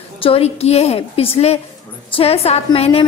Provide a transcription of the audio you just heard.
चोरी किए हैं। पिछले 6-7 महीने में।